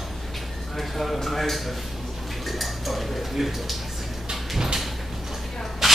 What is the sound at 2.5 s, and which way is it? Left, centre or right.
Dishes, centre.